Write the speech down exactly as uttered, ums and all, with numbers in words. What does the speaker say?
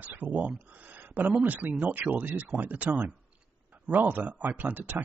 For one, but I'm honestly not sure this is quite the time. Rather, I plan to tackle